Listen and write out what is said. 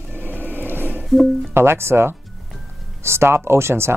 Alexa, stop ocean sound.